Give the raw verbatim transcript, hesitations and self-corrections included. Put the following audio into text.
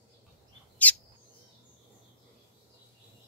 (no speech)